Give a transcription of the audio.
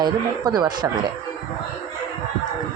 30 വർഷം വരെ.